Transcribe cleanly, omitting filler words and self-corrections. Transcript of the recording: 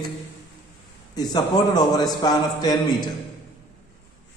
Is supported over a span of 10 meter.